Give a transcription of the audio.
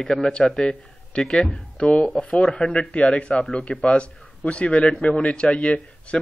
करना चाहते हैं, ठीक है, तो 400 TRX आप लोग के पास उसी वैलेट में होने चाहिए।